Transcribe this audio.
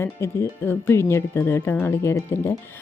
ഇത് പിഴിഞ്ഞെടുത്തത് കേട്ടോ നാളികേരത്തിന്റെ.